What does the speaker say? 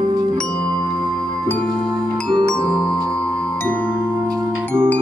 (no speech)